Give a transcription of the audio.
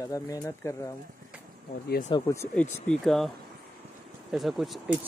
ज़्यादा मेहनत कर रहा हूँ। और ये ऐसा कुछ HP का, ऐसा कुछ।